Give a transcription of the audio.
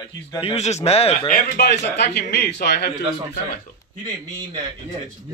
Like he's done. He was just mad, bro. Everybody's attacking me, so I have to defend myself. He didn't mean that intentionally.